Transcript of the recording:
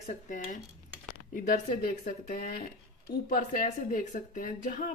सकते हैं, इधर से देख सकते हैं, ऊपर से ऐसे देख सकते हैं, जहां।